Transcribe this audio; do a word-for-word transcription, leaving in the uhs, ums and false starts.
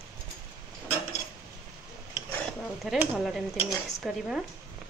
ଆଉ ଥରେ ଭଲରେ ଏମିତି ମିକ୍ସ କରିବା।